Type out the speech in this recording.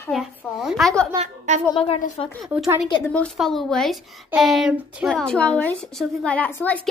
Yeah. Phone. I've got my granddad's phone. And we're trying to get the most followers. In 2 like 2 hours, something like that. So let's go.